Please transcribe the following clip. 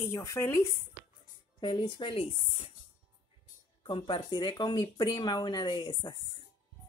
Y yo feliz, feliz, feliz. Compartiré con mi prima una de esas.